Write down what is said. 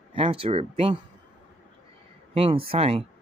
After a big sigh.